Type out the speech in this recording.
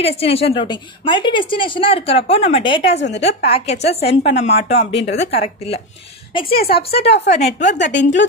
Destination routing. Multi டெஸ்டினேஷனாக இருக்கிறப்போ நம்ம datas வந்துட்டு பேக்கெட்ஸை சென்ட் பண்ண மாட்டோம் அப்படின்றது கரெக்ட் இல்லை. Next, subset of a network that includes.